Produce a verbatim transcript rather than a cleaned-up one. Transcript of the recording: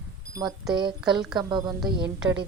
ಮತ್ತು ಕಲ್ಲು ಕಂಬ ಬಂದು ಎಂಟಡಿ.